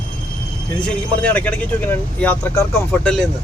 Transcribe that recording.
ഇത് ശരിക്കും പറഞ്ഞാൽ ഇടയ്ക്കിടയ്ക്ക് ചോദിക്കണം, യാത്രക്കാർ കംഫർട്ട് അല്ലേ എന്ന്.